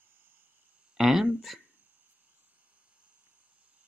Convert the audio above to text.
And?